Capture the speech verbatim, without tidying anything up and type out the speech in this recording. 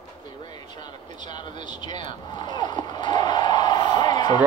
Ray trying to pitch out of this jam. So